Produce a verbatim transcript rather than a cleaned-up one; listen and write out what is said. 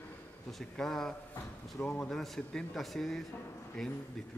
Entonces cada, nosotros vamos a tener setenta sedes en distribución.